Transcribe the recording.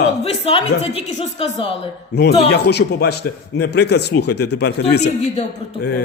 Ви самі це тільки що сказали. Ну, я хочу побачити, наприклад, слухайте тепер, дивіться. Хто вів відеопротокол?